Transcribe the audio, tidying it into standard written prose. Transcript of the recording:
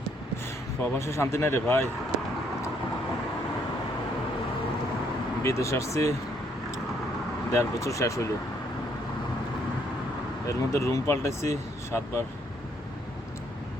প্রবাসে শান্তি নাই রে ভাই। বিদেশ আসছি 1.5 বছর শেষ হইল, এর মধ্যে রুম পাল্টাইছি 7 বার।